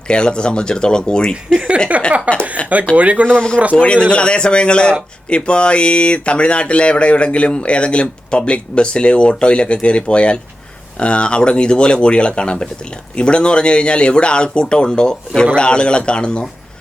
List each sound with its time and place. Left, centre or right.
0.1 s speech: left
1.9 s speech: right
2.6 s speech: left
2.9 s speech: right
3.2 s speech: centre
3.8 s speech: left